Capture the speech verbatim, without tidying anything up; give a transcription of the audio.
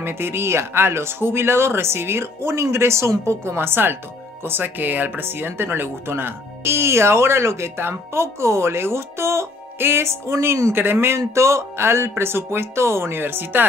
Permitiría a los jubilados recibir un ingreso un poco más alto, cosa que al presidente no le gustó nada. Y ahora lo que tampoco le gustó es un incremento al presupuesto universitario.